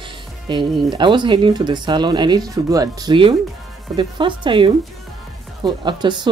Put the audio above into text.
And I was heading to the salon. I needed to do a trim for the first time after so